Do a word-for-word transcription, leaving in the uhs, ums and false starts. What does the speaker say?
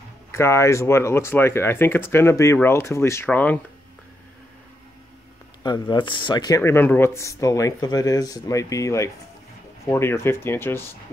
Guys what it looks like. I think it's gonna be relatively strong. Uh, that's I can't remember what's the length of it is. It might be like forty or fifty inches.